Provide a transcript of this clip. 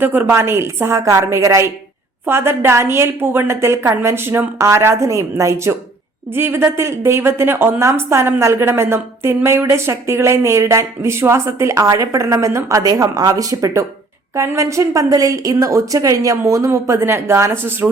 കുർബാനയിൽ സഹകാർമ്മികരായി. Father Daniel Poovannathil കൺവെൻഷനും ആരാധനയും നയിച്ചു. ജീവിതത്തിൽ ദൈവത്തിന് ഒന്നാം സ്ഥാനം നൽകണമെന്നും തിന്മയുടെ ശക്തികളെ നേരിടാൻ വിശ്വാസത്തിൽ ആഴപ്പെടണമെന്നും അദ്ദേഹം ആവശ്യപ്പെട്ടു. കൺവെൻഷൻ പന്തലിൽ ഇന്ന് ഉച്ചകഴിഞ്ഞ് 3:30-ന് ഗാനശുശ്രൂഷ.